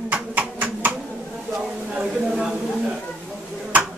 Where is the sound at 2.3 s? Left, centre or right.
Centre.